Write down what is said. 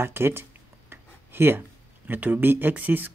Bracket here it will be x.